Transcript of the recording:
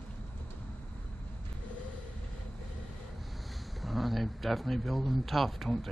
They definitely build them tough, don't they?